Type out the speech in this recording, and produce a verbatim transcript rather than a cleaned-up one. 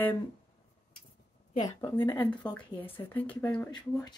Um, yeah, but I'm gonna end the vlog here, so thank you very much for watching.